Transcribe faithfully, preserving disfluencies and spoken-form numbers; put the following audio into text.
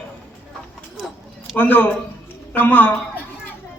ಒಂದು ತಮ್ಮ.